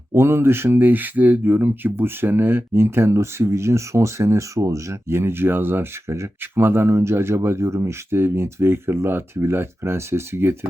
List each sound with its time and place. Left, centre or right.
0.1 s speech: right
0.8 s speech: right
6.9 s speech: right